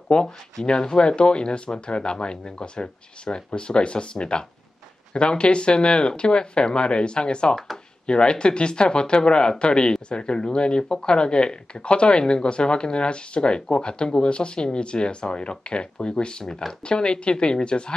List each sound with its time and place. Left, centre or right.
0.1 s speech: left